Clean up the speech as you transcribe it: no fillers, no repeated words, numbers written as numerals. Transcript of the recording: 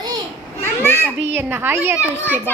अभी ये नहाई है तो इसके बाद।